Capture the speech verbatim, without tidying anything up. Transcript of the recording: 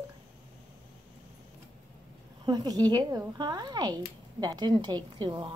Look at you. Hi. That didn't take too long.